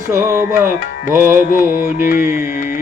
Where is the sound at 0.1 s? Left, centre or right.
Centre.